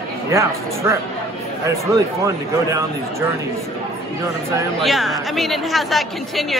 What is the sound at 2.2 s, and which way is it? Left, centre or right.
Speech, centre.